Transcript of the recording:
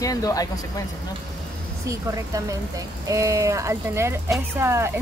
Hay consecuencias, ¿no? Sí, correctamente. Al tener esa